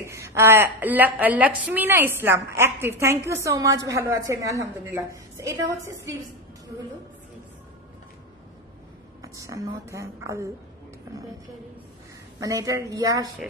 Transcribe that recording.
Lakshmina Islam active, thank you so much. ভালো আছে আমি আলহামদুলিল্লাহ। এটা হচ্ছে স্লিভস, কি হলো? আচ্ছা, নো thank, মানে এটার ইয়া শেষ।